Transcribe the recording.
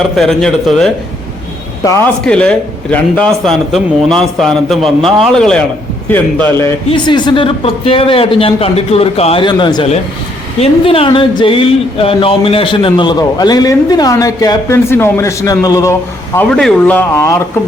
തെരഞ്ഞെടുത്തത് ടാസ്കിലെ രണ്ടാം സ്ഥാനത്തും മൂന്നാം സ്ഥാനത്തും വന്ന ആളുകളെയാണ്. എന്താല്ലേ ഈ സീസണിന്റെ ഒരു പ്രത്യേകതയായിട്ട് ഞാൻ കണ്ടിട്ടുള്ള ഒരു കാര്യം എന്താണെന്ന് വെച്ചാൽ, എന്തിനാണ് ജയിൽ നോമിനേഷൻ എന്നുള്ളതോ അല്ലെങ്കിൽ എന്തിനാണ് ക്യാപ്റ്റൻസി നോമിനേഷൻ എന്നുള്ളതോ അവിടെയുള്ള ആർക്കും